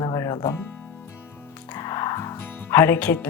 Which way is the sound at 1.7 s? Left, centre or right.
Left.